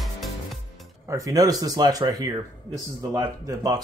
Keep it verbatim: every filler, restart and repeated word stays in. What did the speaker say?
All right, if you notice this latch right here, this is the, latch, the box.